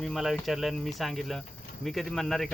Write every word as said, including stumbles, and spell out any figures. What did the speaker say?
मला विचारलं आणि मी सांगितलं, मी कधी म्हणणार आहे का?